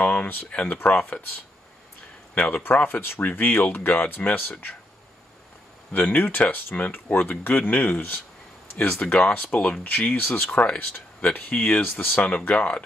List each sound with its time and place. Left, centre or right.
0.0 s speech: left
2.3 s speech: centre
2.6 s speech: left
5.9 s speech: left
8.9 s speech: centre
9.8 s speech: left
10.6 s speech: left
11.6 s speech: left
12.4 s speech: left